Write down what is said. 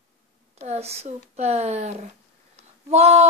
To je super. Wow.